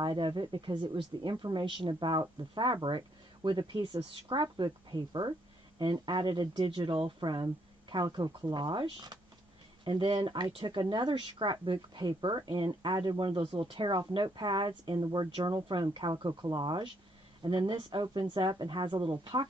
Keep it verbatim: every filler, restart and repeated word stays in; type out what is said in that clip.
Of it because it was the information about the fabric with a piece of scrapbook paper, and added a digital from Calico Collage. And then I took another scrapbook paper and added one of those little tear-off notepads and the word journal from Calico Collage. And then this opens up and has a little pocket.